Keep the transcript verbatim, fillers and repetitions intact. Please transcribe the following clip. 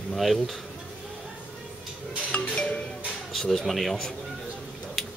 Mild. So there's money off.